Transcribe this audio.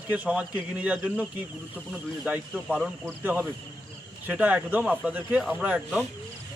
সমাজকে এগিয়ে নিয়ে যাওয়ার জন্য কী গুরুত্বপূর্ণ দায়িত্ব পালন করতে হবে সেটা একদম আপনাদেরকে আমরা একদম।